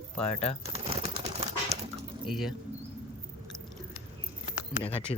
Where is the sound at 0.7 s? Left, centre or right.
Right.